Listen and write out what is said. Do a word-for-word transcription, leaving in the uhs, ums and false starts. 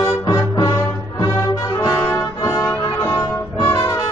(no speech)